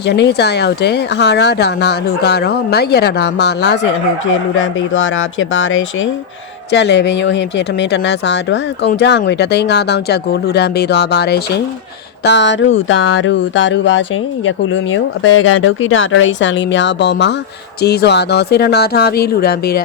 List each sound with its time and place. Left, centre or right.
0.0 s speech: left
4.3 s speech: left